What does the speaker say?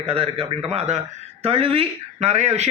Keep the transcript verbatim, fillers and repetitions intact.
கதை இருக்குது அப்படின்ற மாதிரி அதை தழுவி நிறைய விஷயம்.